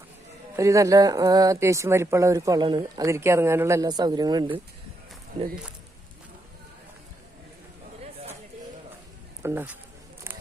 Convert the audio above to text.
ഒരു നല്ല അത്യാവശ്യം വലിപ്പമുള്ള ഒരു കുളമാണ്. അതിലേക്ക് ഇറങ്ങാനുള്ള എല്ലാ സൗകര്യങ്ങളുണ്ട്. പിന്നെ ഉണ്ടോ?